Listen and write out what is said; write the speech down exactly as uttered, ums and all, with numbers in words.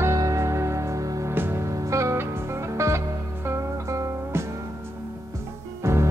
(no speech)